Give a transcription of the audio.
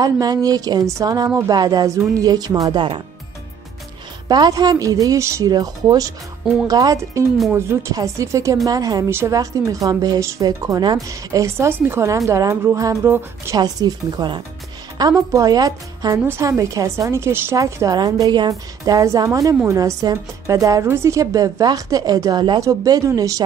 من یک انسانم و بعد از اون یک مادرم. بعد هم ایده شیر خشک، اونقدر این موضوع کثیفه که من همیشه وقتی می‌خوام بهش فکر کنم احساس می‌کنم دارم روحم رو کثیف می‌کنم. اما باید هنوز هم به کسانی که شک دارن بگم در زمان مناسب و در روزی که به وقت عدالت و بدون شک.